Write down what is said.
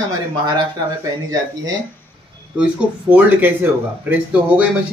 हमारे महाराष्ट्र में पहनी जाती है। तो इसको फोल्ड कैसे होगा? प्रेस तो हो गई मशीन।